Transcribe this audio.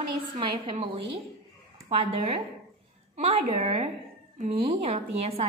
Is my family, father, mother, me yang artinya saya.